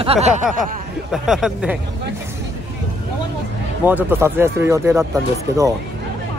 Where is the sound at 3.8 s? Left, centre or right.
Centre.